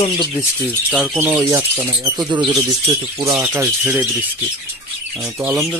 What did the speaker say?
প্রচন্ড বৃষ্টি, তার কোনো ইয়াত্তা নাই, এত জোরে জোরে বৃষ্টি হচ্ছে, পুরো আকাশ ঝেড়ে বৃষ্টি। তো আলহামদুলিল্লাহ।